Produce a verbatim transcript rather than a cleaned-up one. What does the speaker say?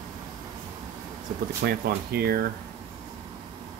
So put the clamp on here.